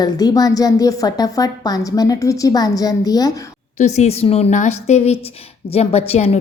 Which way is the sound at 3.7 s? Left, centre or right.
Left.